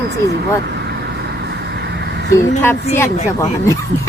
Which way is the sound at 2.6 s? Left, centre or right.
Centre.